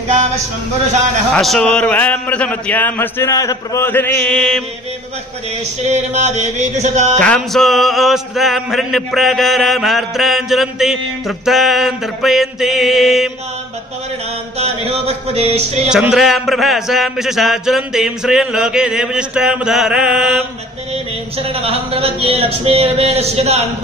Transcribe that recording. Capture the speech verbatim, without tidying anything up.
అశోర్వామృతమత్యాం హస్తినాథ ప్రబోధినీం కాంసోస్మితాం హిరణ్యప్రాకారామార్ద్రాం జ్వలంతి తృప్తాం తర్పయంతి చంద్రాం ప్రభాసాం విశుషా జ్వలంతీం శ్రియం లోకే దేవజిష్టాముదారాం. శరణమహం ప్రపద్యే లక్ష్మీర్వేణ.